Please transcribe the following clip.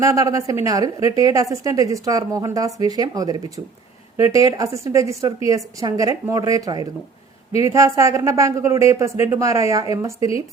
നടന്ന സെമിനാറിൽ retired assistant registrar Mohandas വിഷയം അവതരിപ്പിച്ചു. Retired assistant registrar PS Sankaran മോഡറേറ്ററായിരുന്നു. വിവിധ സഹകരണ ബാങ്കുകളുടെ പ്രസിഡന്റുമാരായ MS Dileep,